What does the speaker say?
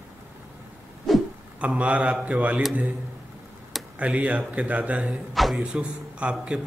अम्मार आपके वालिद हैं, अली आपके दादा हैं और यूसुफ आपके।